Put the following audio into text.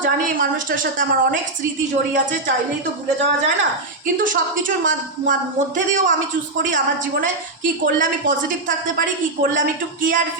জানি এই মানুষটার সাথে আমার অনেক স্মৃতি জড়িয়ে আছে, চাইলেই তো ভুলে যাওয়া যায় না, কিন্তু সব কিছুর মধ্যে দিয়েও আমি চুজ করি আমার জীবনে কি করলে আমি পজিটিভ থাকতে পারি, কি করলে আমি একটু কেয়ার।